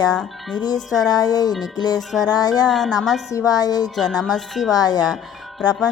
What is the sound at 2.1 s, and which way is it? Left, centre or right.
Speech, centre.